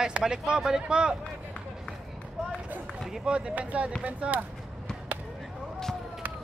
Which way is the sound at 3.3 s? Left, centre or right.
Right.